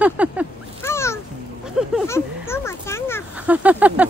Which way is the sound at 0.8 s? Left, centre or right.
Centre.